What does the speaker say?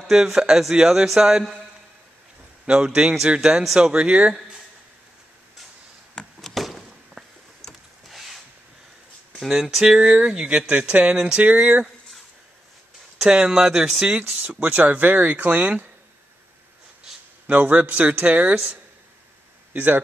As the other side. No dings or dents over here. In the interior, you get the tan interior, tan leather seats, which are very clean. No rips or tears. These are